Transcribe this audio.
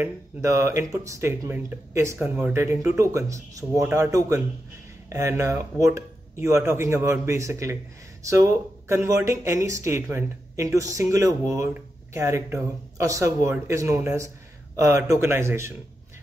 The input statement is converted into tokens. So what are tokens and what you are talking about basically? So converting any statement into singular word, character or subword is known as tokenization.